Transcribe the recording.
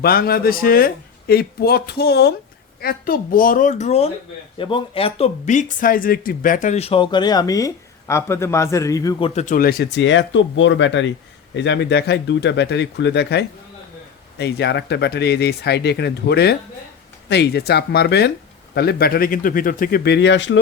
বাংলাদেশে এই প্রথম এত বড় ড্রোন এবং এত বিগ সাইজের একটি ব্যাটারি সহকারে আমি আপনাদের মাঝে রিভিউ করতে চলে এসেছি। এত বড় ব্যাটারি, এই যে আমি দেখাই, দুইটা ব্যাটারি খুলে দেখাই। এই যে আর একটা ব্যাটারি, এই যে এই সাইডে এখানে ধরে এই যে চাপ মারবেন, তাহলে ব্যাটারি কিন্তু ভিতর থেকে বেরিয়ে আসলো।